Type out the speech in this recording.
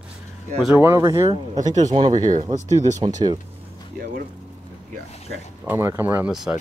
Yeah, Was there one over here? I think there's one over here. Let's do this one too. Yeah, what? Yeah, okay. I'm going to come around this side.